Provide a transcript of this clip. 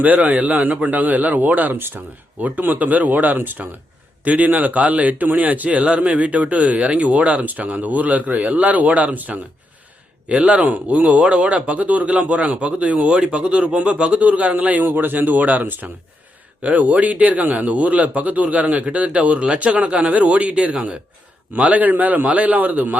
பேரும் எல்லாம் என்ன பண்ணிட்டாங்க, எல்லாரும் ஓட ஆரம்பிச்சிட்டாங்க. ஒட்டு மொத்தம் பேர் ஓட ஆரம்பிச்சிட்டாங்க. திடீர்னு அந்த காலைல 8 மணி ஆச்சு. எல்லாருமே வீட்டை விட்டு இறங்கி ஓட ஆரம்பிச்சிட்டாங்க. அந்த ஊரில் இருக்கிற எல்லாரும் ஓட ஆரம்பிச்சிட்டாங்க. எல்லாரும் இவங்க ஓட ஓட பக்கத்து ஊருக்கெல்லாம் போகிறாங்க. இவங்க ஓடி பக்கத்து ஊருக்கு போகும்போது பக்கத்து ஊருக்காரங்கெல்லாம் இவங்க கூட சேர்ந்து ஓட ஆரம்பிச்சிட்டாங்க. ஓடிக்கிட்டே இருக்காங்க. அந்த ஊரில் பக்கத்து ஊருக்காரங்க கிட்டத்தட்ட ஒரு லட்சக்கணக்கான பேர் ஓடிக்கிட்டே இருக்காங்க. மலைகள் மேலே மலையெல்லாம் வருது.